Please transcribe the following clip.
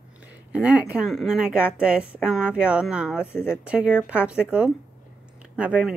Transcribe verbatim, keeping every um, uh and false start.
And then it comes, and then I got this. I don't know if y'all know. This is a Tigger popsicle. Not very many.